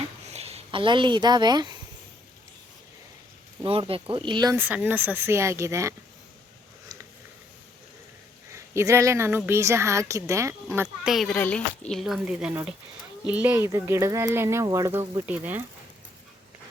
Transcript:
ಅಲ್ಲಲ್ಲಿ ಇದ್ದಾವೆ, ನೋಡಬೇಕು. ಇಲ್ಲೊಂದು ಸಣ್ಣ ಸಸಿ ಆಗಿದೆ. ಇದರಲ್ಲೇ ನಾನು ಬೀಜ ಹಾಕಿದ್ದೆ. ಮತ್ತೆ ಇದರಲ್ಲಿ ಇಲ್ಲೊಂದಿದೆ ನೋಡಿ, ಇಲ್ಲೇ ಇದು ಗಿಡದಲ್ಲೇ ಒಡೆದೋಗ್ಬಿಟ್ಟಿದೆ.